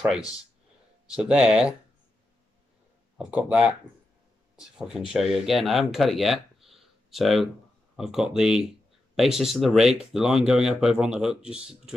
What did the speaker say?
Trace. So there, I've got that. If I can show you again, I haven't cut it yet. So I've got the basis of the rig, the line going up over on the hook, just between.